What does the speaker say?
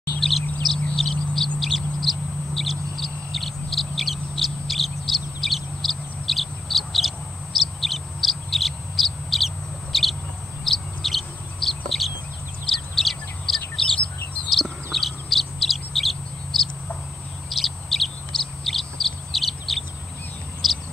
(no speech)